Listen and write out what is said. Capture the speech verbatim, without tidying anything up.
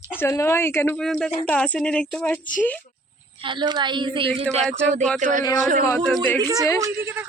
চলো, এখানে পর্যন্ত এখন তো আসেনি দেখতে পাচ্ছি। হ্যালো গাইস, এই যে দেখতে পাচ্ছ কত লোক কত দেখছে।